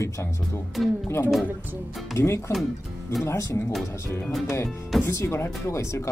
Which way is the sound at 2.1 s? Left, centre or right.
Left.